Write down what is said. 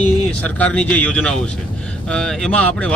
સરકારની જે યોજનાઓ છે એમાં આપણે.